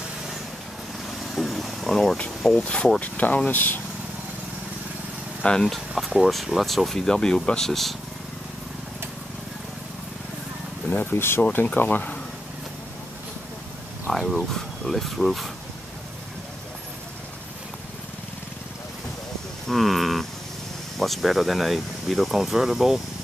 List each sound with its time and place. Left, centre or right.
1.3 s vehicle: centre
2.7 s speech: centre
3.0 s speech: left
5.4 s speech: centre
5.7 s speech: centre
10.9 s speech: left
14.1 s speech: centre
19.7 s a sound: centre
21.0 s speech: centre